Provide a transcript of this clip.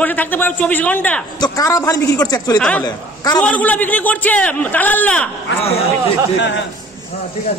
বসে থাকতে পারো 24 ঘন্টা। তো কারা ধান বিক্রি করছে অ্যাকচুয়ালি তাহলে? চোরগুলো বিক্রি করছে, দালালরা।